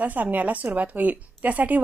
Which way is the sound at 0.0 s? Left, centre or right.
Right.